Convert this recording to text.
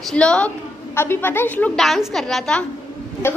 श्लोक अभी पता है, श्लोक डांस कर रहा था। देखो।